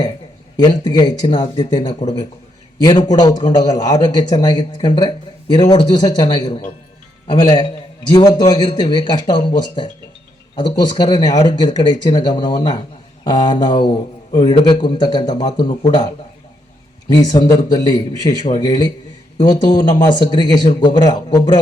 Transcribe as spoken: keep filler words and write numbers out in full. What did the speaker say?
ಹೆಲ್ತ್ಗೆ ಹೆಚ್ಚಿನ ಆದ್ಯತೆಯನ್ನು ಕೊಡಬೇಕು. ಏನು ಕೂಡ ಹೊತ್ಕೊಂಡೋಗಲ್ಲ. ಆರೋಗ್ಯ ಚೆನ್ನಾಗಿತ್ಕೊಂಡ್ರೆ ಇರುವಷ್ಟು ದಿವಸ ಚೆನ್ನಾಗಿರ್ಬೋದು. ಆಮೇಲೆ ಜೀವಂತವಾಗಿರ್ತೀವಿ, ಕಷ್ಟ ಅನುಭವಿಸ್ತಾ ಇರ್ತೀವಿ. ಅದಕ್ಕೋಸ್ಕರನೇ ಆರೋಗ್ಯದ ಕಡೆ ಹೆಚ್ಚಿನ ಗಮನವನ್ನು ನಾವು ಇಡಬೇಕು ಅಂತಕ್ಕಂಥ ಮಾತನ್ನು ಕೂಡ ಈ ಸಂದರ್ಭದಲ್ಲಿ ವಿಶೇಷವಾಗಿ ಹೇಳಿ, ಇವತ್ತು ನಮ್ಮ ಸಗ್ರಿಗೇಷನ್ ಗೊಬ್ಬರ ಗೊಬ್ಬರ.